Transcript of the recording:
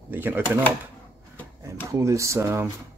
That you can open up and pull this.